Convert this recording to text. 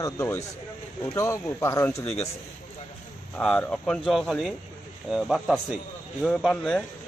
দেওয়া হয়েছে, ওটাও পাহাড় অঞ্চলে গেছে। আর এখন জল খালি বাড়তাছে, এভাবে বাড়লে।